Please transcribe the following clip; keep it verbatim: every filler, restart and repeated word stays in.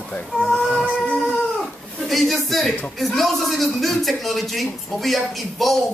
He just said it. There's no such thing as new technology, but we have evolved.